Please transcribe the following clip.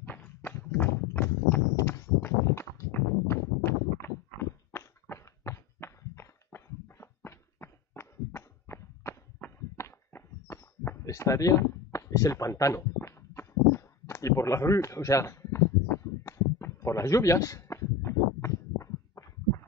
Esta área es el pantano. Y por las lluvias.